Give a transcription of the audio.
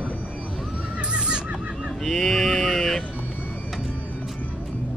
Yeah.